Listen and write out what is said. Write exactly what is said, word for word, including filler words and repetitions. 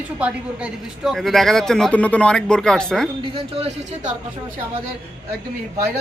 কিছু পার্টি বোরকাই দিব স্টক। এতে দেখা যাচ্ছে নতুন নতুন অনেক বোরকা আসছে। নতুন ডিজাইন চলে এসেছে। তার পাশাপাশি আমাদের একদমই ভাইরাল।